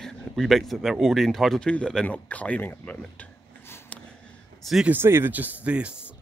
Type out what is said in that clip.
Rebates that they're already entitled to that they're not claiming at the moment. So you can see that just this